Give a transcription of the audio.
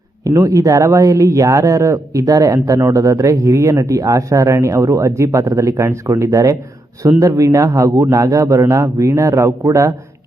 ಇನ್ನು ಈ ಧಾರಾವಾಹಿಯಲ್ಲಿ ಯಾರ್ಯಾರು ಇದ್ದಾರೆ ಅಂತ ನೋಡೋದಾದರೆ, ಹಿರಿಯ ನಟಿ ಆಶಾರಾಣಿ ಅವರು ಅಜ್ಜಿ ಪಾತ್ರದಲ್ಲಿ ಕಾಣಿಸಿಕೊಂಡಿದ್ದಾರೆ. ಸುಂದರ್ ವೀಣಾ ಹಾಗೂ ನಾಗಾಭರಣ ವೀಣಾ ರಾವ್ ಕೂಡ.